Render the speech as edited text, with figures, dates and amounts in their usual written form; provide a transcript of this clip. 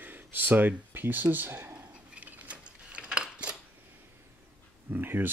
side pieces. And here's